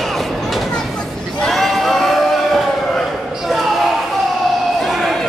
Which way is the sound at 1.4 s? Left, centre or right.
Centre.